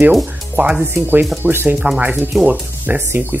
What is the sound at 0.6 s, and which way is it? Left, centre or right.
Speech, right.